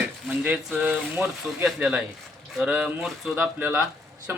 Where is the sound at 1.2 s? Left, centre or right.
Centre.